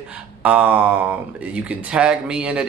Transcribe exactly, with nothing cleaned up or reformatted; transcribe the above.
Um, you can tag me in it.